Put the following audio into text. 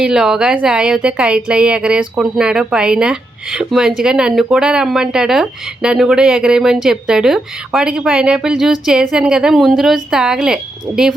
ఈలోగా సాయి అయితే కైట్లు అయ్యి ఎగరేసుకుంటున్నాడు పైన. మంచిగా నన్ను కూడా రమ్మంటాడు, నన్ను కూడా ఎగరేయమని చెప్తాడు. వాడికి పైనాపిల్ జ్యూస్ చేశాను కదా, ముందు రోజు తాగలే. డీప్.